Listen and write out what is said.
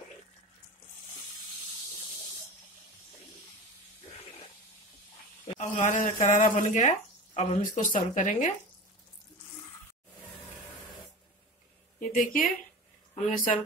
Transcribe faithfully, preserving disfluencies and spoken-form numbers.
अब हमारा करारा बन गया। अब हम इसको सर्व करेंगे। ये देखिए हमने सर्व।